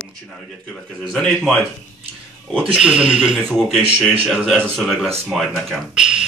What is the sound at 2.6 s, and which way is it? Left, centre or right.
Speech, centre.